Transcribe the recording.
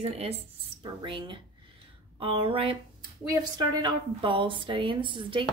Is spring. All right, we have started our ball study, and this is day